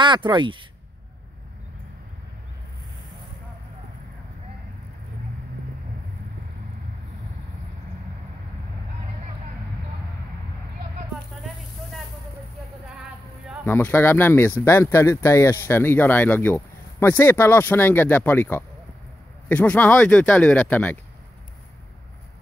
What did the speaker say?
Hátra is! Na most legalább nem mész bent teljesen, így aránylag jó. Majd szépen lassan engedd el, Palika. És most már hajtsd őt előre te meg.